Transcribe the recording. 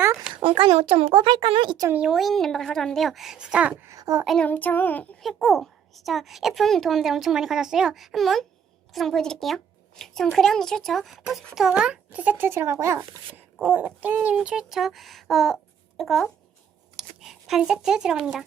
원가는 5.59, 팔가는 2.25인 램박을 가져왔는데요. 진짜 애는 엄청 했고 진짜 예쁜 도안들 엄청 많이 가져왔어요. 한번 구성 보여드릴게요. 전 그래 언니 출처 포스터가 두 세트 들어가고요. 그리고 띵님 출처 이거 반 세트 들어갑니다.